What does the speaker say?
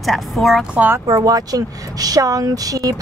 It's at 4 o'clock. We're watching Shang-Chi.